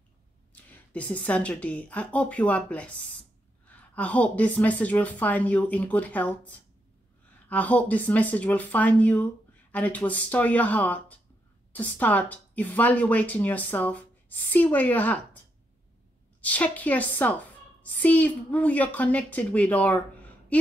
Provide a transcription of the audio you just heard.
This is Sandra Dee. I hope you are blessed. I hope this message will find you in good health. I hope this message will find you and it will stir your heart to start evaluating yourself. See where you're at. Check yourself. See who you're connected with, or